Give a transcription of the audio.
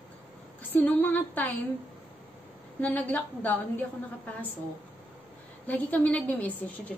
Kasi nung mga time na nag-lockdown, hindi ako nakapasok. Lagi kami nagme-message.